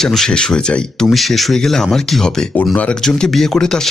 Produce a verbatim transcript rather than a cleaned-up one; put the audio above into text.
যেন শেষ হয়ে যায়। তুমি শেষ হয়ে গেলে আমার কি হবে? অন্য আরেকজনকে বিয়ে করে তার।